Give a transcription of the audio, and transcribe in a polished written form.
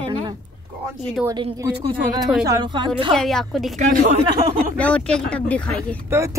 ये 2 दिन की कुछ कुछ होता है शाहरुख खान। अभी आपको दिखाएंगे जब उठेगी तब दिखाएंगे। तो।